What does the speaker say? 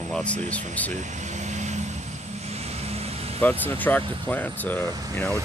Lots of these from seed. But it's an attractive plant. You know,